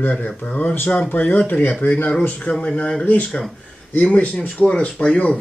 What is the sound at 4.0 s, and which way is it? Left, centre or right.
Speech, left.